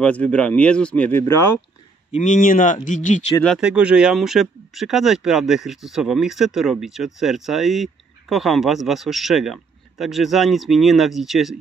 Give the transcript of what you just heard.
Was wybrałem. Jezus mnie wybrał i mnie nienawidzicie, dlatego że ja muszę przekazać prawdę Chrystusową i chcę to robić od serca i kocham was, was ostrzegam. Także za nic mnie nienawidzicie.